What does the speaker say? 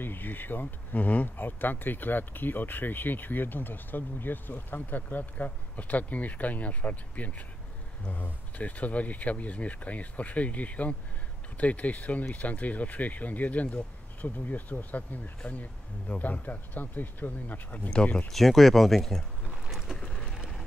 60, a od tamtej klatki od 61 do 120, od tamta klatka, ostatnie mieszkanie na czwartym piętrze. Aha. To jest 120 jest mieszkanie, 160 tutaj tej strony i z tamtej jest od 61 do 120 ostatnie mieszkanie. Dobra. Z tamtej strony na czwartym piętrze. Dobra, dziękuję panu pięknie.